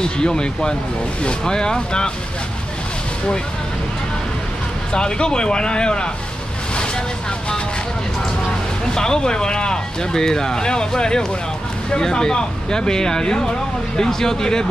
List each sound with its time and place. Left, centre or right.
0.0 s speech: centre
4.9 s speech: left
8.9 s speech: centre